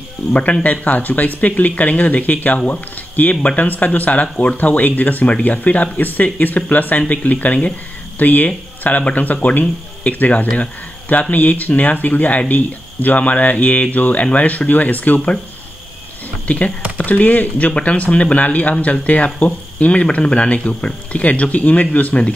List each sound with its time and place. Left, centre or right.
0.3 s speech: left
16.4 s speech: left